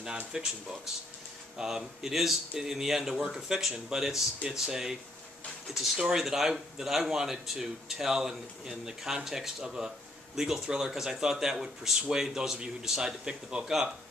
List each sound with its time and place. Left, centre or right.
0.0 s a man's voice: centre
5.9 s a man's voice: centre
6.2 s a man's voice: centre